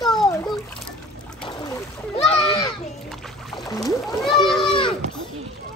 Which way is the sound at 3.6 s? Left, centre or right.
Centre.